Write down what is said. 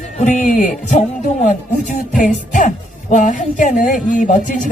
우리 정동원 우주 대스타와 함께하는 이 멋진 시간.